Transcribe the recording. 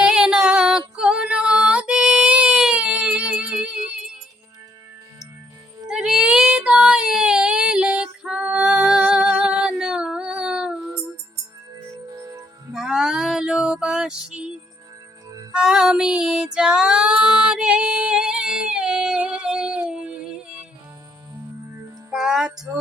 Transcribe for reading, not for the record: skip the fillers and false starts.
না কোনো দিন হৃদয়ে লেখা না। ভালোবাসি আমি যারে পাথর।